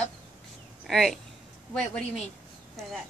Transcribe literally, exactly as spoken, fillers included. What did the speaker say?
Alright. Wait, what do you mean by that?